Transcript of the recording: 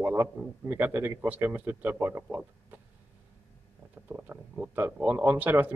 Puolella, mikä tietenkin koskee myös tyttö- ja poikapuolta. Että niin, mutta on selvästi.